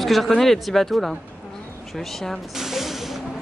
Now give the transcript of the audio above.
Parce que je reconnais les petits bateaux là. Je chiale.